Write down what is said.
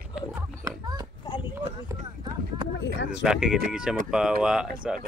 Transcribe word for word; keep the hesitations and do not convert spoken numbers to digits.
Sa akin, hindi siya magpawa sa.